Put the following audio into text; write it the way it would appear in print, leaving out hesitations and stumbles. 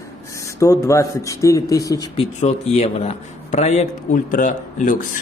124 500 евро. Проект Ультра Люкс.